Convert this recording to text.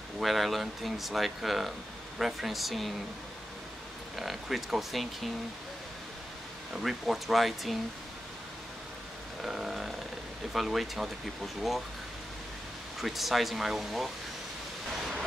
Where I learned things like referencing, critical thinking, report writing, evaluating other people's work, criticizing my own work.